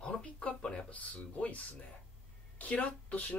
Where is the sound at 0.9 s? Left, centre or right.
Left.